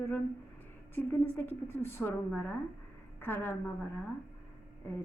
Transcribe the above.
Cildinizdeki bütün sorunlara, kararmalara,